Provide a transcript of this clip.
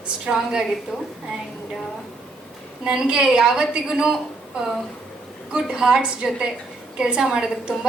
Strong ಆಗಿತ್ತು. And ನನಗೆ ಯಾವತ್ತಿಗೂ ಗುಡ್ ಹಾರ್ಟ್ಸ್ ಜೊತೆ ಕೆಲಸ ಮಾಡೋದಕ್ಕೆ ತುಂಬ.